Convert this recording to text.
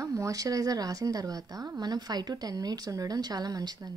Moisturiser రాసిన తర్వాత మనం 5 to 10 minutes ఉండడం చాలా మంచిదండి.